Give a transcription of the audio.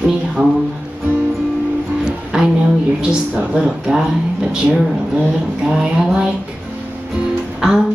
Me home. I know you're just a little guy, but you're a little guy I like. I'm